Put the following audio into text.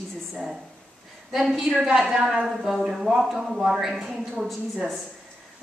Jesus said. Then Peter got down out of the boat and walked on the water and came toward Jesus.